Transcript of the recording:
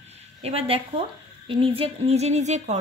এবার দেখো, নিজে নিজে নিজে করো।